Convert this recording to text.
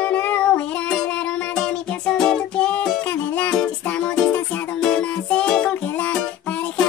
No, era el aroma de mi piel sobre tu piel, canela. Si estamos distanciados, mi alma se congela. Pareja.